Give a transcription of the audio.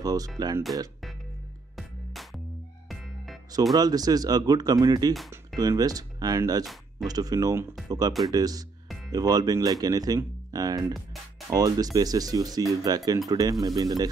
House planned there. So overall, this is a good community to invest, and as most of you know, Kokapet is evolving like anything, and all the spaces you see is vacant today. Maybe in the next